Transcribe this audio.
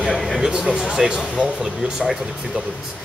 Buurt. Dat is nog steeds het geval van de buurtsite, want ik vind dat het